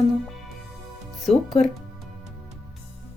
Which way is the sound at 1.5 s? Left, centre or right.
Centre.